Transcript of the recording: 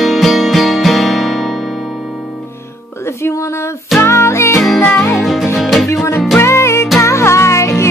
Well, if you wanna fall in love, if you wanna break my heart,